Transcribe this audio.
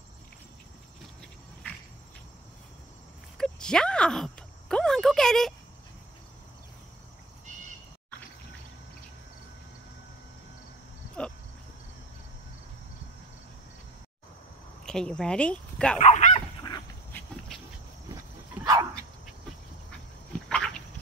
Good job. Go on, go get it. Oh. Okay, you ready? Go.